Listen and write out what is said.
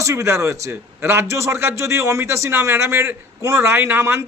অসুবিধা রয়েছে? রাজ্য সরকার যদি অমিতা সিনহা ম্যাডামের কোনো রায় না মানতে